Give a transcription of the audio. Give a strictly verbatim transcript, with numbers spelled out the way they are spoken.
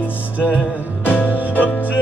Instead of.